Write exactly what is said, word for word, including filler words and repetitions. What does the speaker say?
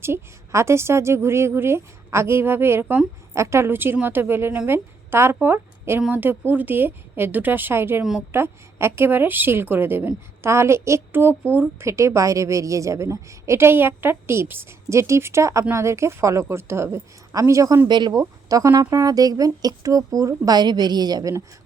হাতের সাহায্যে ঘুরিয়ে ঘুরিয়ে আগে এইভাবে এরকম একটা লুচির মতো বেলে নেবেন। তারপর এর মধ্যে পুর দিয়ে এর দুটা সাইডের মুখটা একেবারে সিল করে দেবেন, তাহলে একটুও পুর ফেটে বাইরে বেরিয়ে যাবে না। এটাই একটা টিপস, যে টিপসটা আপনাদেরকে ফলো করতে হবে। আমি যখন বেলবো তখন আপনারা দেখবেন একটুও পুর বাইরে বেরিয়ে যাবে না।